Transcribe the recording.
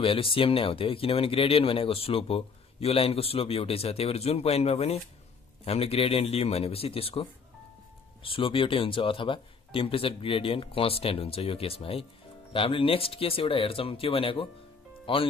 Value same नै आउँथ्यो है, किनभने ग्रेडियन्ट भनेको स्लोप हो, यो लाइनको स्लोप एउटै छ। त्यही भएर जुन पोइन्टमा पनि हामीले ग्रेडियन्ट लियौँ भनेपछि त्यसको स्लोप एउटै हुन्छ अथवा temperature gradient constant हुन्छ यो केसमा है। र हामीले नेक्स्ट केस एउटा हेर्छौँ, त्यो भनेको।